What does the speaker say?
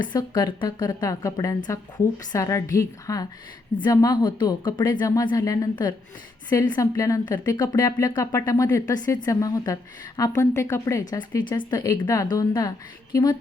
असं करता करता कपड्यांचा खूप सारा ढीग हा जमा होतो. कपडे जमा झाल्यानंतर, सेल संपल्यानंतर ते कपडे आपल्या कपाटामध्ये तसेच जमा होतात. आपण ते कपडे जास्तीत जास्त एकदा, दोनदा किंवा.